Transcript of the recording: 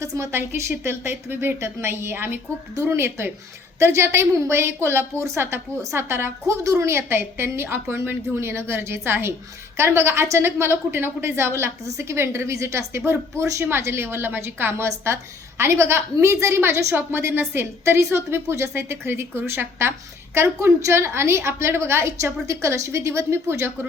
एकच मत आहे की शीतलताई तुम्ही भेटत नाहीये, आम्ही खूप दुरून येतोय. तर ज्या ताई मुंबई, कोल्हापूर, सातारा खूप दुरून येत आहेत, त्यांनी अपॉइंटमेंट घेऊन येणं गरजेचं आहे. कारण बघा, अचानक मला कुठे ना कुठे जावं लागतं, जसं की वेंडर व्हिजिट असते, भरपूरशी माझ्या लेवलला माझी कामं असतात. आणि बघा, मी जरी माझ्या शॉपमध्ये नसेल तरी सुद्धा तुम्ही पूजा साहित्य खरेदी करू शकता, कारण कुंचन आणि आपल्याकडे बघा इच्छापूर्ती कलश विधिवत मी पूजा करून.